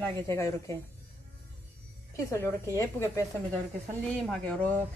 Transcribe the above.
제가 이렇게 핏을 이렇게 예쁘게 뺐습니다. 이렇게 슬림하게 이렇게.